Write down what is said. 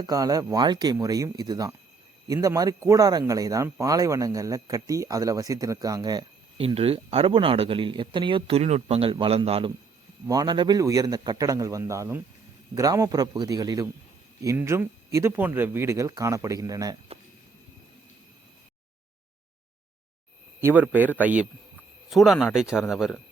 கால வாழ்க்கை முறையும் இதுதான். இந்த மாதிரி கூடாரங்களை தான் பாலைவனங்களில் கட்டி அதில் வசித்திருக்காங்க. இன்று அரபு நாடுகளில் எத்தனையோ தொழில்நுட்பங்கள் வளர்ந்தாலும், வானளவில் உயர்ந்த கட்டடங்கள் வந்தாலும், கிராமப்புற பகுதிகளிலும் இன்றும் இது போன்ற வீடுகள் காணப்படுகின்றன. இவர் பெயர் தையீப். சூடான் நாட்டைச் சார்ந்தவர்.